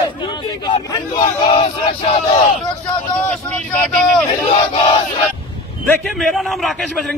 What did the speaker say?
हिंदुओं को सुरक्षा दो, सुरक्षा दो, सुरक्षा दो, हिंदुओं को। देखिए, मेरा नाम राकेश बजरंगी।